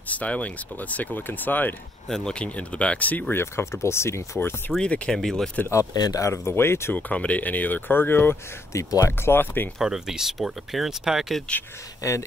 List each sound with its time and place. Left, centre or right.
0.1 s speech: left
2.0 s speech: centre; by 3.3 s left
3.3 s speech: left
4.4 s speech: left
4.7 s speech: centre
5.7 s speech: left
6.3 s speech: left
6.9 s speech: left
8.7 s speech: left
9.2 s speech: left
9.8 s speech: centre
12.0 s speech: left